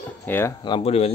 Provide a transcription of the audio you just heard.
Ya, lampu dimatiin.